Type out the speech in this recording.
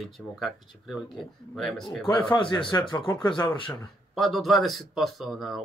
Ćemo kakve će prilike vremenske. U kojoj fazi je setva? Koliko je završena? Pa do 20% na